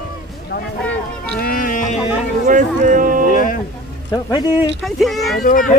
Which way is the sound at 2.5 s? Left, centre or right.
Right.